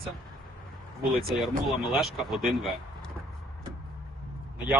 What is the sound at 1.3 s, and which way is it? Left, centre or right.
Speech, centre.